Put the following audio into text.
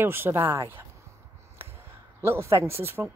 House to buy. Little fences, front.